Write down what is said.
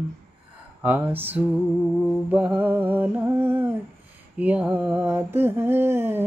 आंसू बहाना याद है।